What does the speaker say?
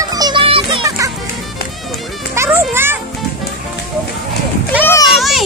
Tarunga. Tarunga, oy.